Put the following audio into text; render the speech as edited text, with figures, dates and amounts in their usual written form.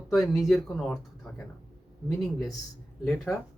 নিজের কোনো অর্থ থাকে না, মিনিংলেস, লেঠা।